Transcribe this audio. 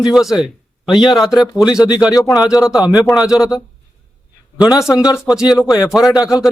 દિવસે અહીંયા રાત્રે પોલીસ અધિકારીઓ પણ હાજર હતા, અમે પણ હાજર હતા. ઘણા સંઘર્ષ પછી એ લોકો એફઆરઆઈ દાખલ કરી.